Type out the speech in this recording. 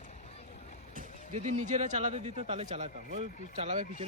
যদি নিজেরা চালাতে দিত তাহলে চালাতাম, ওই চালাবে পিছনে।